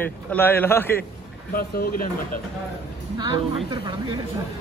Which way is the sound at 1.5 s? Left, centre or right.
Left.